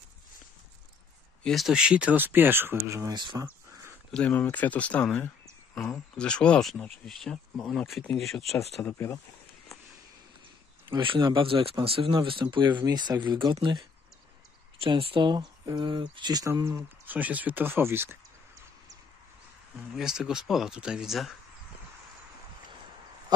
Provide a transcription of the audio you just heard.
Jest to sit rozpierzchły, proszę Państwa. Tutaj mamy kwiatostany. O, zeszłoroczne oczywiście, bo ona kwitnie gdzieś od czerwca dopiero. Roślina bardzo ekspansywna, występuje w miejscach wilgotnych, często gdzieś tam w sąsiedztwie torfowisk. Jest tego sporo tutaj, widzę.